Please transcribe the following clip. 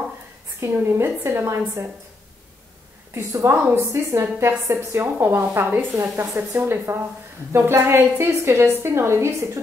Ce qui nous limite, c'est le mindset. Puis souvent aussi, c'est notre perception, qu'on va en parler, c'est notre perception de l'effort. Donc la réalité, ce que j'explique dans le livre, c'est tout.